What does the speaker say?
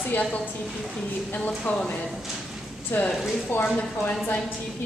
Hydroxyethyl TPP and lipoamide to reform the coenzyme TP.